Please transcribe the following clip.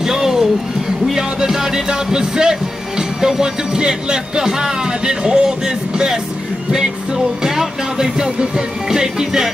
Yo, we are the 99%, the ones who get left behind in all this mess. Banks sold out, now they tell the safety net.